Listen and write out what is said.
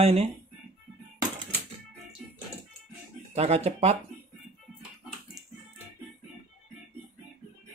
Ini cara cepat.